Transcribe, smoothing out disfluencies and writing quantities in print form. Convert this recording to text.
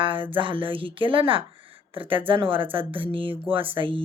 झालं ही केलं ना, तर त्या जनावराचा धनी गोसाई.